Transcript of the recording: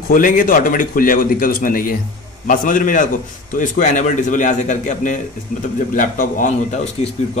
खोलेंगे तो ऑटोमेटिक खुल जाएगा, कोई दिक्कत उसमें नहीं है। बात समझ रहे हो मेरी आपको? तो इसको एनेबल डिसेबल यहाँ से करके अपने मतलब जब लैपटॉप ऑन होता है उसकी स्पीड को।